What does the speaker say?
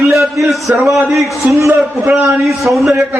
जिल्ह्यातील सर्वाधिक सुंदर पुतळा आणि सौंदर्य.